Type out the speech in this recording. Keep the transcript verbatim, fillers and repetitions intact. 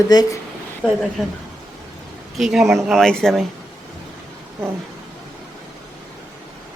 দেখ, তাই দেখেন কি ঘামানো ঘামাইছি আমি। হুম।